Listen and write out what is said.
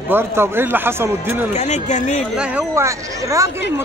طب إيه اللي حصل وادينا؟ كانت جميلة. والله هو راجل.